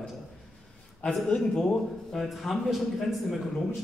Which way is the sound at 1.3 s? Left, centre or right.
Left.